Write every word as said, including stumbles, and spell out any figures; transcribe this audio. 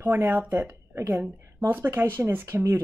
Point out that, again, multiplication is commutative.